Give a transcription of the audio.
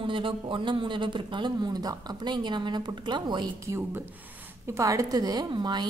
3 தடவை, 1 3 தடவை பெருக்கினாலும் 3 தான். அப்படின்னா இங்கே நம்ம என்ன போட்டுக்கலாம்? Y cube. இப்போ அடுத்தது.